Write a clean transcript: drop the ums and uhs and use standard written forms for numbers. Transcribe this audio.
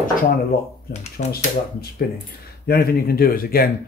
I was trying to lock, you know, trying to stop that from spinning. The only thing you can do is, again,